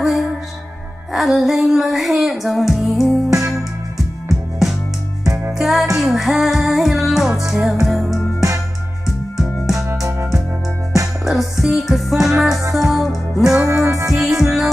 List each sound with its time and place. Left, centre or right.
0.0 s music: centre
3.3 s music: right
5.2 s music: right
5.6 s music: centre
9.4 s music: centre
11.2 s music: centre
13.6 s music: right
14.2 s music: centre